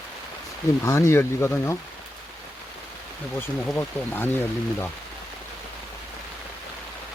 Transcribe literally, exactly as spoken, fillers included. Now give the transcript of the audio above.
이게 많이 열리거든요. 여기 보시면 호박도 많이 열립니다.